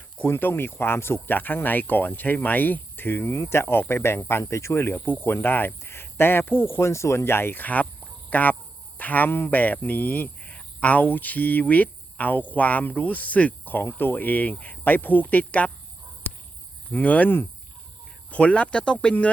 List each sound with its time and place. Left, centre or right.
0.3 s speech: left
1.3 s speech: left
3.3 s speech: left
5.0 s speech: left
7.5 s speech: left
13.7 s speech: left
16.9 s speech: left